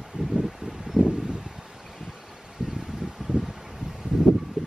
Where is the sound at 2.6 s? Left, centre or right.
Right.